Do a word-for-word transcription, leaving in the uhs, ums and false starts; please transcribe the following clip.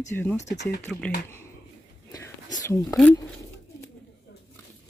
девяносто девять рублей. Сумка.